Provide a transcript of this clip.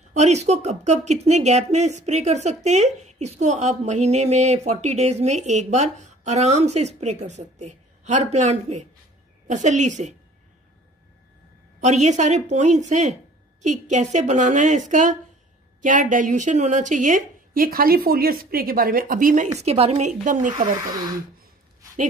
और इसको कब कब कितने गैप में स्प्रे कर सकते हैं, इसको आप महीने में 40 डेज में एक बार आराम से स्प्रे कर सकते हैं हर प्लांट में तसल्ली से। और ये सारे पॉइंट्स हैं कि कैसे बनाना है इसका, क्या डाइल्यूशन होना चाहिए। ये खाली फोलियर स्प्रे के बारे में, अभी मैं इसके बारे में एकदम नहीं कवर करूंगी। नहीं।